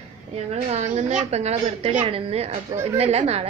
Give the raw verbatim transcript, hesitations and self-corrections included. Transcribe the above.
ഞങ്ങൾ വാങ്ങുന്ന പെങ്ങളെ ബർത്ത്ഡേ ആണിന്ന്. അപ്പോൾ ഇന്നല്ല, നാളെ.